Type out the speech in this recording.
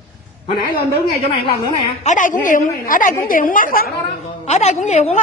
Hồi nãy lên đứng ngay chỗ này một lần nữa nè. Ở đây cũng nhiều, ở đây cũng nhiều mắt lắm. Ở đây cũng nhiều con.